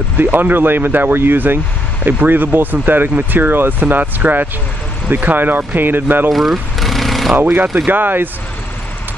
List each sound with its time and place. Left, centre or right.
0.2 s speech: right
6.3 s vehicle: centre
7.3 s speech: right